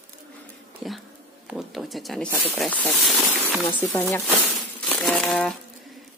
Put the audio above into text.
Ya, foto jajan ini satu kresek. Masih banyak ya.